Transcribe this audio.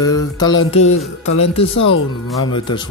Talenty są. Mamy też